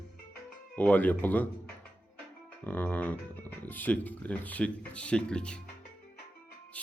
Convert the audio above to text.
Oval yapılı çiçeklik.